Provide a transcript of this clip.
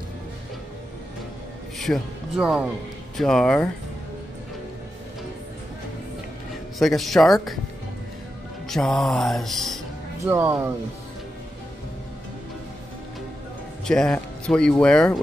Jar. Jar. It's like a shark. Jaws. Jaws. It's what you wear.